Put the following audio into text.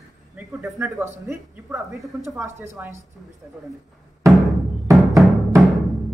మీకు డెఫినెట్గా వస్తుంది. ఇప్పుడు ఆ బీట్ కొంచెం ఫాస్ట్ చేసి వాయించి చూపిస్తాను చూడండి.